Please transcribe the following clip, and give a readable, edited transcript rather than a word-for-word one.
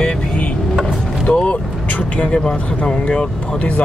भी तो छुट्टियों के बाद ख़त्म होंगे और बहुत ही।